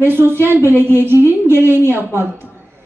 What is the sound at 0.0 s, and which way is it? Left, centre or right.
A woman's voice, right.